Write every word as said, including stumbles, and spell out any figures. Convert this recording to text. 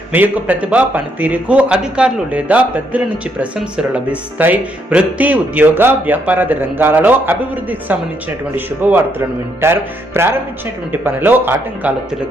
మీ యొక్క ప్రతిభ పనితీరుకు అధికారులు లేదా పెద్దల నుంచి ప్రశంసలు లభిస్తాయి. వృత్తి, ఉద్యోగ, వ్యాపారాది రంగాలలో అభివృద్ధికి సంబంధించినటువంటి శుభవార్తలను వింటారు. ప్రారంభించినటువంటి పనిలో ఆటంకాలు తొలగి.